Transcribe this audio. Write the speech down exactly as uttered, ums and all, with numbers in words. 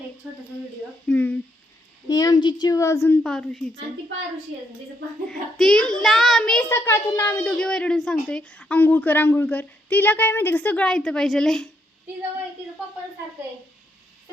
एक छोटासा व्हिडिओ. हम्म. हे आमची चिव अजून पारुशीच. आणि ती पारुशी अजून तिचं पाणी. तिला आम्ही सकाळतून आम्ही दोघे वरडून सांगतोय, अंघोळ कर, अंघोळ कर. तिला काय माहिती का, सगळं ऐकतं पाहिजे लय. तिचं वय तिचं पप्पांसारखं आहे.